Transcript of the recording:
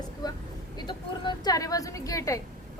किंवा इथं पूर्ण चारी बाजूनी गेट आहे.